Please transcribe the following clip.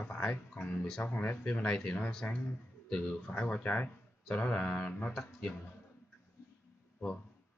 Phải, còn 16 con led phía bên đây thì nó sáng từ phải qua trái, sau đó là nó tắt dần.